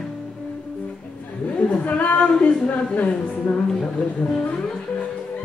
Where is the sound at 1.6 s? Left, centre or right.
Left.